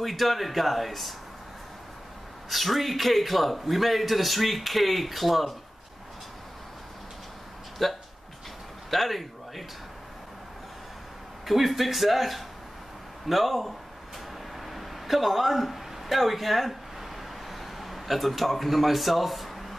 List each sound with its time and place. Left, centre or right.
0.0 s a man's voice: centre
2.5 s a man's voice: centre
7.8 s a man's voice: centre
11.4 s a man's voice: centre
17.5 s a sound: centre